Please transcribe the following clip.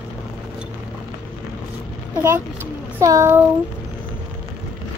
Okay, so.